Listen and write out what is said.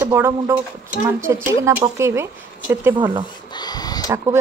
ବଡ଼ ମୁଣ୍ଡ ମାନେ ଛେଚିକିନା ପକାଇବେ ସେତେ ଭଲ। ତାକୁ ବି।